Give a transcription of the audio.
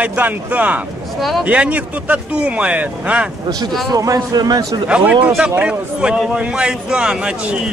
Майдан там. И о них кто-то думает, а? Все, менше, менше. А вы тут приходите, Майдан, очи.